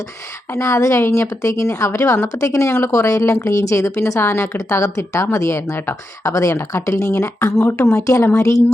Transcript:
പിന്നെ അത് കഴിഞ്ഞപ്പോഴത്തേക്കിന് അവർ വന്നപ്പോഴത്തേക്കിന് ഞങ്ങൾ കുറേ എല്ലാം ക്ലീൻ ചെയ്ത് പിന്നെ സാധനമൊക്കെ എടുത്ത് അകത്തിട്ടാൽ മതിയായിരുന്നു കേട്ടോ. അപ്പോൾ അത് കണ്ടോ, കട്ടിലിനെ ഇങ്ങനെ അങ്ങോട്ടും മാറ്റി അലമാരി.